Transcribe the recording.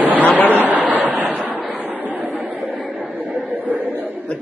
ના પાડો.